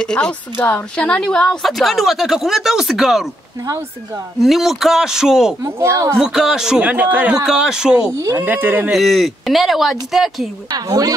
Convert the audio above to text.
House girl. Shana niwe house girl. Hati kandi watandika kumweta house girl. Ni house girl. Ni mukaasho. Mukaasho. Mukaasho. Ndeetere emere. Emere wagiteeka iwe?